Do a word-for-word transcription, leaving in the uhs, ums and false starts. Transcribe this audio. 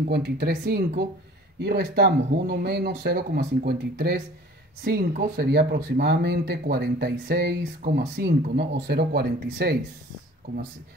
cincuenta y tres cinco y restamos uno menos cero coma cincuenta y tres cinco, sería aproximadamente cuarenta y seis coma cinco, ¿no? O cero coma cuarenta y seis.